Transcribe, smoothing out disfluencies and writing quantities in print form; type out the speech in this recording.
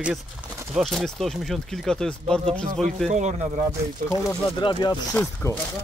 Jest, w waszym jest 180 kilka, to jest bardzo przyzwoity. Kolor nadrabia i to kolor nadrabia wszystko.